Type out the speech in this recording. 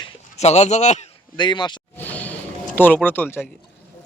সকাল সকাল দেখি মাছ তোর উপরে তোল চাই।